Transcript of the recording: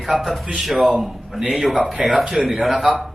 ครับท่านผู้ชม วันนี้อยู่กับแขกรับเชิญอีกแล้วนะครับ